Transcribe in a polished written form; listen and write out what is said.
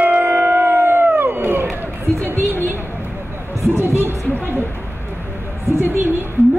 Siç e dini, më falni. Siç e dini,